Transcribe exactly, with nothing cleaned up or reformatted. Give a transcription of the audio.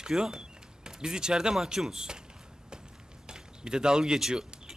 Çıkıyor. Biz içeride mahkumuz. Bir de dalga geçiyor.